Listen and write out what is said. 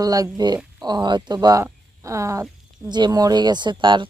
লাগবে হয়তো বা যে মরে গেছে তার।